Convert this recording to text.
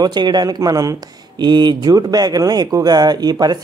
చేయడానికి మనం ఈ జూట్ బ్యాగుల్ని ఎక్కువగా ఈ పరిస్థితి.